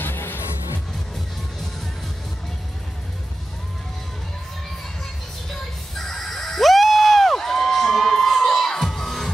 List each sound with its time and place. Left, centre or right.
0.0 s music: left
5.5 s music: centre